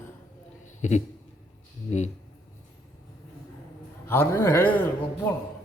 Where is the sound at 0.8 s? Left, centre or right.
Left.